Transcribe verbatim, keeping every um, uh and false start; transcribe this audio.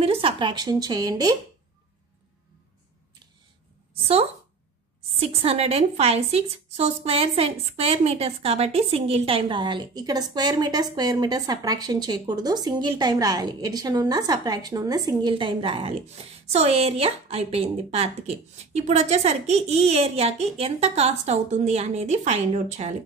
మీరు సబ్ట్రాక్షన్ చేయండి. So six hundred and five six. So square square meters కాబట్టి single time రాయాలి. ఇక్కడ square meter square meter subtraction చేయకూడదు, సింగిల్ టైం రాయాలి. ఎడిషన్ ఉన్నా సబ్ట్రాక్షన్ ఉన్నా సింగిల్ టైం రాయాలి. సో ఏరియా అయిపోయింది పార్ట్కి. ఇప్పుడు వచ్చేసరికి ఈ ఏరియాకి ఎంత కాస్ట్ అవుతుంది అనేది ఫైండ్ అవుట్ చేయాలి.